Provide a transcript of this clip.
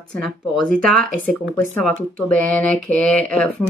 Apposita e se con questa va tutto bene, che